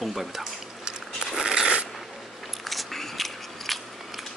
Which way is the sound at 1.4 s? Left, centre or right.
Centre.